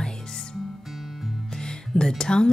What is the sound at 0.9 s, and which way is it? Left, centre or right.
Music, centre.